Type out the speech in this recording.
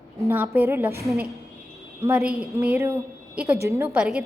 నా పేరు లక్ష్మిని, మరి మీరు? ఇక జున్ను పరిగెత్తి.